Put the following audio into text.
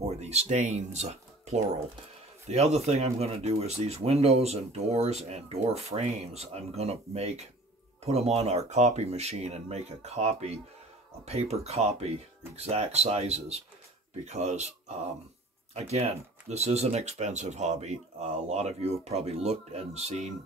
Or the stains, plural. The other thing I'm going to do is these windows and doors and door frames, I'm going to put them on our copy machine and make a copy, a paper copy, exact sizes, because, again, this is an expensive hobby. A lot of you have probably looked and seen.